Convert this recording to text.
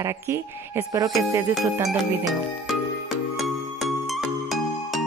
Aquí. Espero que estés disfrutando el video.